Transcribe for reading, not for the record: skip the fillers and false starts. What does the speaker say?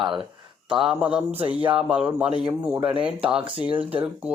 தாமதம் செய்யாமல் மணியும் உடனே டாக்சியில்.